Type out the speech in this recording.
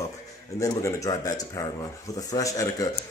And then we're gonna drive back to Paragon with a fresh Edeka.